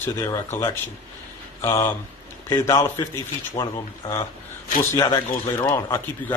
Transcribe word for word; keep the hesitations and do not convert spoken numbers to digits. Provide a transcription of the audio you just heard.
To their uh, collection. Um, paid a dollar fifty for each one of them. Uh, we'll see how that goes later on. I'll keep you guys.